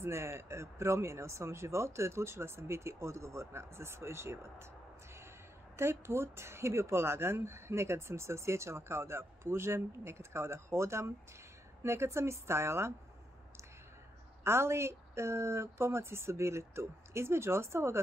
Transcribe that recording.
Promjene u svom životu i odlučila sam biti odgovorna za svoj život. Taj put je bio polagan, nekad sam se osjećala kao da pužem, nekad kao da hodam, nekad sam i stajala, ali pomaci su bili tu. Između ostaloga,